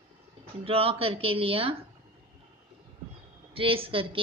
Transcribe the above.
Draw करके लिया, trace करके।